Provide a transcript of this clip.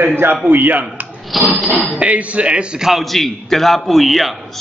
人家不一样，A 是 S 靠近，跟它不一样。